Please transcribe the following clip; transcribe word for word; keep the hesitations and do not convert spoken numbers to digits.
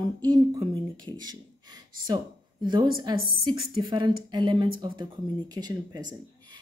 In communication. So those are six different elements of the communication person.